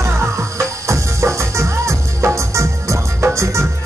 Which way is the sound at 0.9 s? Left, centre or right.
Right.